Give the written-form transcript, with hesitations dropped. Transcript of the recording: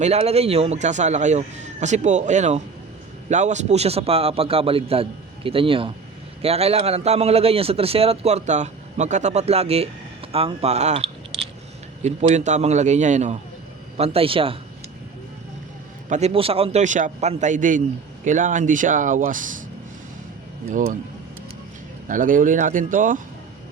May lalagay nyo, magsasala kayo. Kasi po, ayan o, lawas po siya sa paa pagkabaligtad. Kita nyo. Kaya kailangan ang tamang lagay niya sa tersera at kwarta, magkatapat lagi ang paa. Yun po yung tamang lagay niya, yun o. Pantay siya. Pati po sa counter siya, pantay din. Kailangan hindi siya aawas. Yun. Lalagay uli natin to.